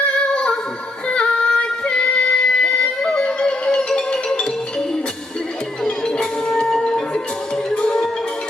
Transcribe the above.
ว ขาดแข็ง ลูก